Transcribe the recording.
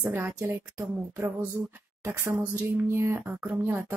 Se vrátili k tomu provozu, tak samozřejmě kromě letadla.